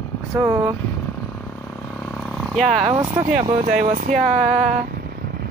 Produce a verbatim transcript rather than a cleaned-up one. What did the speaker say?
So yeah, I was talking about, I was here.